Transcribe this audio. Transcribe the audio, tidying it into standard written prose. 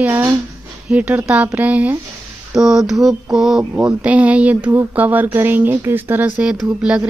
या हीटर ताप रहे हैं, तो धूप को बोलते हैं ये धूप कवर करेंगे, किस तरह से धूप लग।